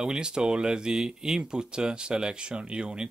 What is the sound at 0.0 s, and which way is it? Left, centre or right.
Speech, centre.